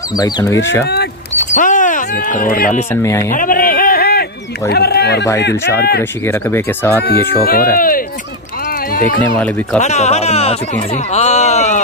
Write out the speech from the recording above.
भाई तनवीर शाह 1 करोड़ लालिसन में आए हैं और भाई दिलशाद कुरैशी के रकबे के साथ ये शौक हो रहा है। देखने वाले भी काफ़ी तादाद में आ चुके हैं जी।